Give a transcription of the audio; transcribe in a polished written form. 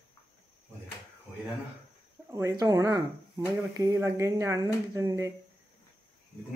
वो देखो, वही ना। वही तो होना, मगर की लगे जान नहीं दिंदे।